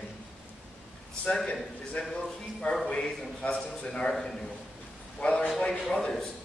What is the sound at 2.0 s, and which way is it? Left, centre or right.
A man's voice, centre.